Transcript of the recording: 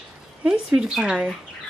Hey, sweetie pie.